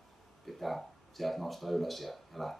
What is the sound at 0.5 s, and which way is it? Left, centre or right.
Speech, centre.